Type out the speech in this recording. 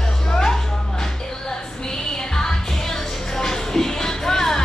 Sure.